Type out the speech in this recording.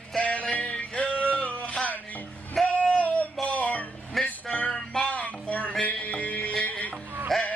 Telling you, honey, no more Mr. Mom for me.